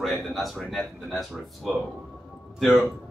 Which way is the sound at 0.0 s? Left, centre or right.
Centre.